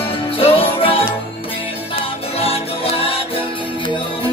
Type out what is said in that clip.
So rock me, mama, like a wagon wheel.